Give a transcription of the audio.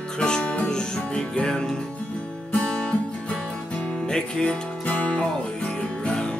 Christmas begin. Make it all year round.